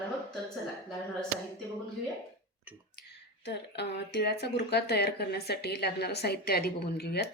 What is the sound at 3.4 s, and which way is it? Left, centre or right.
Speech, left.